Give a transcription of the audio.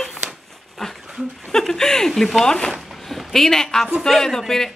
Λοιπόν, είναι αυτό εδώ πέρα.